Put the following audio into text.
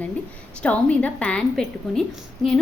Stove మీద pan పెట్టుకుని నేను.